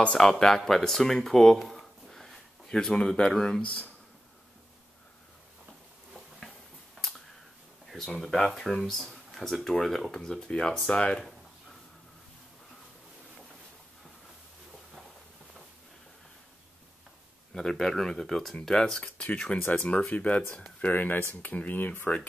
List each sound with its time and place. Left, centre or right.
0.2 s speech: centre
0.6 s a sound: centre
3.1 s speech: centre
7.9 s speech: centre
10.5 s speech: left
17.6 s speech: centre; by 22.2 s left